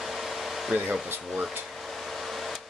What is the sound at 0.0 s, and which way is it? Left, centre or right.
Hair dryer, centre.